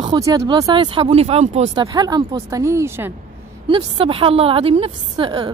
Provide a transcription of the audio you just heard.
خوتي هاد البلاصة يسحبوني في امبوستا، بحال امبوستا نيشان، نفس سبحان الله العظيم، نفس.